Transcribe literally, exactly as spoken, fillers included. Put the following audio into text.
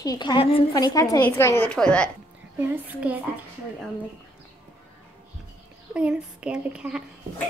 Cute cats and funny cats, and he's going to the toilet. We're gonna scare the actually on the. We're gonna scare the cat.